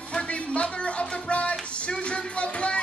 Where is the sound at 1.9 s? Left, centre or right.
Left.